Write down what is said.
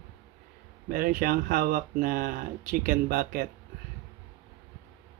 Meron siyang hawak na chicken bucket.